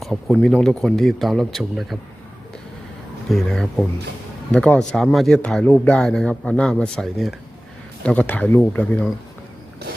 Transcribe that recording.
ขอบคุณพี่น้องทุกคนที่ตามรับชมนะครับ นี่นะครับผม แล้วก็สามารถที่จะถ่ายรูปได้นะครับเอาหน้ามาใส่เนี่ย แล้วก็ถ่ายรูปแล้วพี่น้อง